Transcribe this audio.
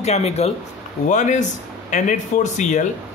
Chemical, one is NH4Cl.